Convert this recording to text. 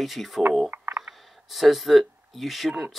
84 says that you shouldn't